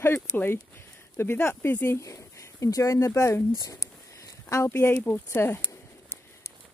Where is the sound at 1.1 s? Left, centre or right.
Left.